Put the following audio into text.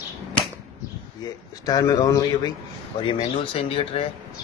ये स्टार में ऑन हुई है भाई, और ये मैनुअल से इंडिकेटर है।